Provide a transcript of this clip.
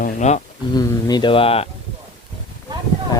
เนาะมีแต่ว่า